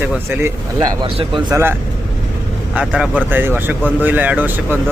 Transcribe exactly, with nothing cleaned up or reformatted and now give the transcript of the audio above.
ಒಂದ್ಸಲಿ ಅಲ್ಲ, ವರ್ಷಕ್ಕೊಂದ್ಸಲ ಆ ಥರ ಬರ್ತಾಯಿದ್ದೀವಿ. ವರ್ಷಕ್ಕೊಂದು ಇಲ್ಲ ಎರಡು ವರ್ಷಕ್ಕೊಂದು.